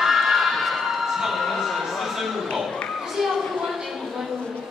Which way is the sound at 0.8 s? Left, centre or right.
Centre.